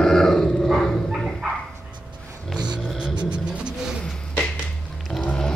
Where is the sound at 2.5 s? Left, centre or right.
Right.